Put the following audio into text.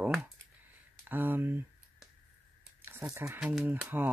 It's like a hanging heart.